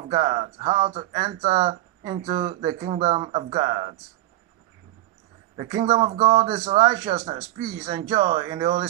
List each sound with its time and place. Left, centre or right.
0.1 s speech: centre
5.6 s speech: centre